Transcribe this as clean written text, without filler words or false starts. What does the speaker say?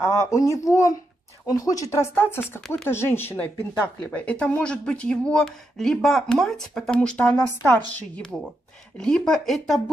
У него, он хочет расстаться с какой-то женщиной пентакливой. Это может быть его либо мать, потому что она старше его, либо это